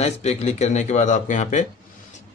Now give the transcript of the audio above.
इस पर क्लिक करने के बाद आपको यहाँ पे।